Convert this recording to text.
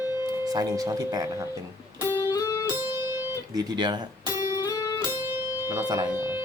สายหนึ่งช่องที่ 8 นะครับ เป็น ดีทีเดียวนะฮะ แล้วก็สไลด์